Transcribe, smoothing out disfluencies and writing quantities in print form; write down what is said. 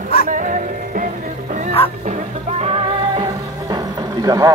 He's a